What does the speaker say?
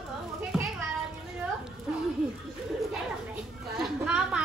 Ngon mà.